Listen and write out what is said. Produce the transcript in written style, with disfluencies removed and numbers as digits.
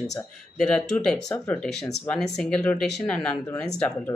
There are two types of rotations. One is single rotation and another one is double rotation.